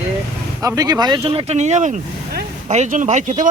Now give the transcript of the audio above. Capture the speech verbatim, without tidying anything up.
আপনি কি ভাইয়ের জন্য একটা নিয়ে যাবেন? ভাইয়ের জন্য, ভাই খেতে।